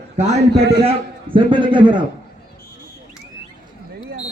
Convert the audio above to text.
Kayalpattinam Sembulingapuram.